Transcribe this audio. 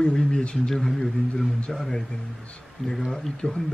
의미의 진정함이 어디인지를 먼저 알아야 되는 거지. 내가 입교한다.